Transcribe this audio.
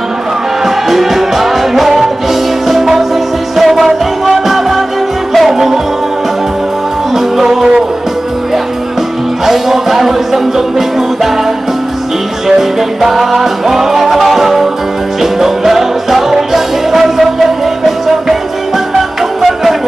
遙遙晚空，天天星光，息息相關，你我哪怕點於鋪滿路。替我解開心中的孤單，是誰明白我？情同兩手，一起開心，一起悲傷，彼此分擔，總不分。